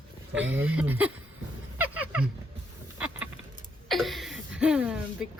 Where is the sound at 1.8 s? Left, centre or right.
Centre.